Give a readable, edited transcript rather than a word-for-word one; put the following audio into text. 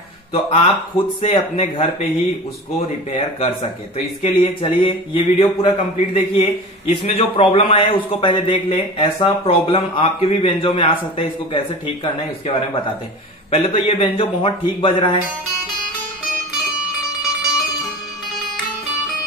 तो आप खुद से अपने घर पे ही उसको रिपेयर कर सके। तो इसके लिए चलिए ये वीडियो पूरा कंप्लीट देखिए। इसमें जो प्रॉब्लम आया है उसको पहले देख ले। ऐसा प्रॉब्लम आपके भी बेंजो में आ सकता है, इसको कैसे ठीक करना है उसके बारे में बताते हैं। पहले तो ये बेंजो बहुत ठीक बज रहा है।